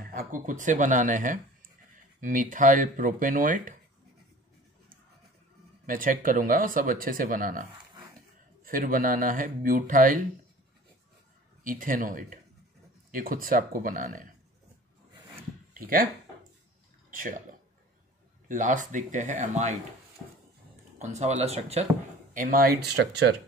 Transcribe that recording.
आपको खुद से बनाने हैं। मिथाइल प्रोपेनोएट मैं चेक करूंगा, सब अच्छे से बनाना। फिर बनाना है ब्यूटाइल इथेनोइट, ये खुद से आपको बनाने हैं, ठीक है। चलो लास्ट देखते हैं एमाइड। कौन सा वाला structure? Amide structure.